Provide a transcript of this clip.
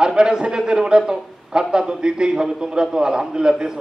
আর বেটা ছেলেদের ওটা তো খাতনা তো দিতেই হবে, তোমরা তো আলহামদুলিল্লাহ দেশ।